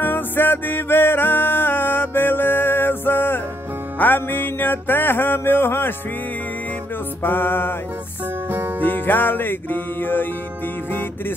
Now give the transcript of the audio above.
Ânsia de ver a beleza, a minha terra, meu rancho e meus pais. Tive alegria e tive tristeza.